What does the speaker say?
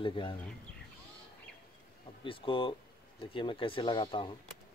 लेके आया हूँ। अब इसको देखिए मैं कैसे लगाता हूँ।